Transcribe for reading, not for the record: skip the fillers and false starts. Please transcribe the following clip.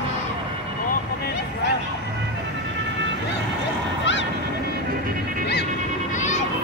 Ball come in as well.